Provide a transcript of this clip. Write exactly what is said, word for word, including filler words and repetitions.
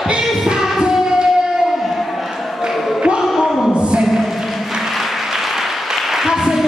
Instant. Wɔmmɔ wo nsɛm. Ka sɛ.